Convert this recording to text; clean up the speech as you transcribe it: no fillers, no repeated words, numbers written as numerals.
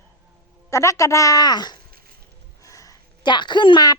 กรกฎา จะขึ้นมา